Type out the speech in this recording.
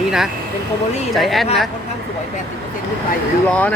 นี่นะ เป็น chromoly ใจแอนนะ ค่อนข้างสวย 80%ขึ้นไป ดูล้อนะ